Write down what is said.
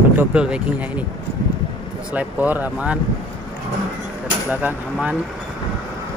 Double backingnya ini. Selebor aman, dari belakang aman.